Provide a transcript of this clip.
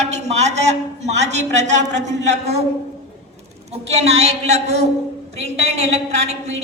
మాజీ ప్రజాప్రతినిధులకు, ముఖ్య నాయకులకు, print and electronic media.